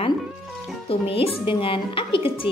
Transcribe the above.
Tumis dengan api kecil.